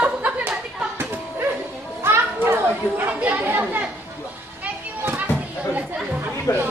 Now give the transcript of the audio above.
Aku.